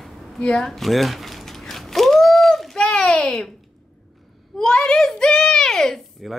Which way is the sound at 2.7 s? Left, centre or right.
Centre.